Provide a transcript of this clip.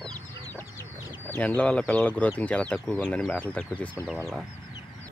ఎండల వల్ల పిల్లల గ్రోతింగ్ చాలా తక్కువగా ఉందండి, మేతలు తక్కువ తీసుకుంటాం వల్ల.